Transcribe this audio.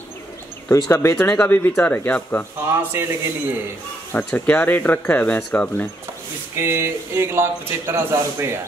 तो इसका बेचने का भी विचार है क्या आपका? हाँ, सेल के लिए। अच्छा, क्या रेट रखा है भैंस का आपने? इसके 1,75,000 रुपये है।